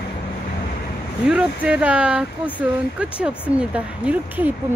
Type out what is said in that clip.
유럽 제라 꽃은 끝이 없습니다. 이렇게 이쁩니다.